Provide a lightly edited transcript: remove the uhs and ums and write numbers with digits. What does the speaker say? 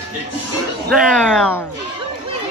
Damn.